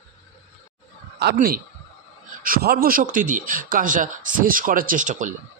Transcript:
আপনি সর্বশক্তি দিয়ে কাজটা শেষ করার চেষ্টা করলেন।